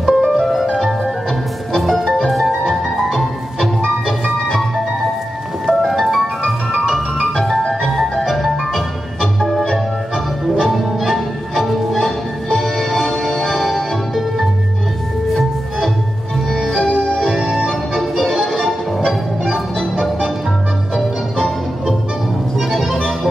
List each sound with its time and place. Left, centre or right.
0.0 s music: centre
0.4 s music: centre
1.8 s music: centre
5.7 s music: centre
11.1 s music: centre
16.4 s music: centre
17.0 s organ: centre
17.5 s music: centre
22.6 s music: centre
22.8 s music: centre